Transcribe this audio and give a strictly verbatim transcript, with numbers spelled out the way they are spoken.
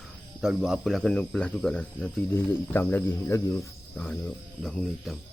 Tak boleh buat apalah, kena pelas jugalah. Nanti dia hitam lagi, lagi. Ha, ni dah mula hitam.